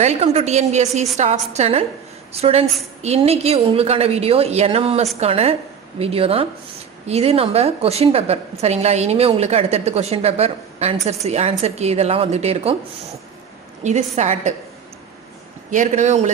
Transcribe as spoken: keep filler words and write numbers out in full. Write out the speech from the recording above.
Welcome to T N P S C Stars channel. Students, இன்னைக்கு உங்களுக்கான video என்எம்எஸ்க்கான video தான். இது நம்ம கொஷின் பேப்பர், சரிங்களா? இனிமேல் உங்களுக்கு அடுத்தடுத்து question paper, answers, answer key இதெல்லாம் வந்துகிட்டே இருக்கும். இது சாட்டு ஏற்கனவே உங்களுக்கு.